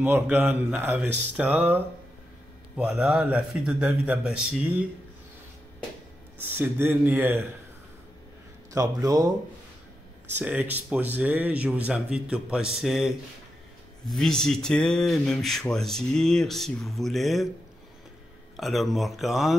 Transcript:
Morgane Avesta, voilà, la fille de David Abbasi. Ces derniers tableaux, c'est exposé. Je vous invite de passer, visiter, même choisir si vous voulez. Alors Morgane.